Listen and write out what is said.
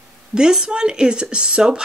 This one is so